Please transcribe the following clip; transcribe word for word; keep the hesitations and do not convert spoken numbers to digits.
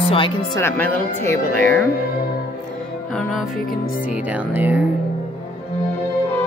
So I can set up my little table there. I don't know if you can see down there.